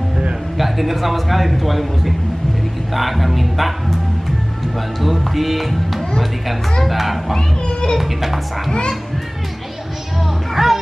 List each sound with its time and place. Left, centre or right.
0.6 s speech: centre
5.0 s speech: centre
7.3 s speech: left
8.0 s speech: centre
10.5 s music: centre